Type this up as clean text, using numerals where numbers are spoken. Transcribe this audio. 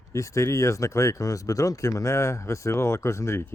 Істерія з наклейками з бедронки мене веселила кожен рік.